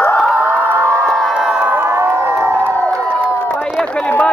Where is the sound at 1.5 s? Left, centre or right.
Right.